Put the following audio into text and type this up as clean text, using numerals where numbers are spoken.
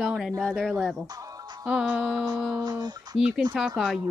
On another level. Oh, you can talk all you